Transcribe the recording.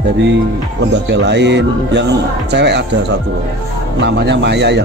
Dari lembaga lain, yang cewek ada satu, namanya Maya ya.